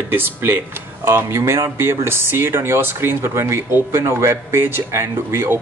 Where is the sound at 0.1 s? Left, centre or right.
Right.